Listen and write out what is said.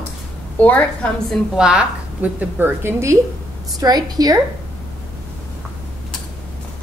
Or it comes in black with the burgundy stripe here.